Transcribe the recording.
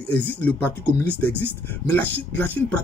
existe, le Parti communiste existe, mais la Chine